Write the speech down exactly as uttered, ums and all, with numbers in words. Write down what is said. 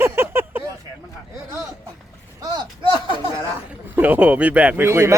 แขนมันหัก เป็นไงล่ะ โอ้โห มีแบกไปคุย